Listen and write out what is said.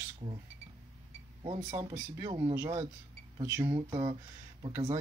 Он сам по себе умножает почему-то показания.